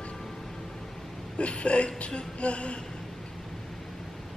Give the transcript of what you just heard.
We fade to black.